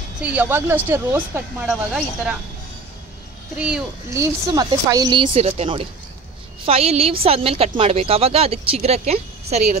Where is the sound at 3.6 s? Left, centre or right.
Centre.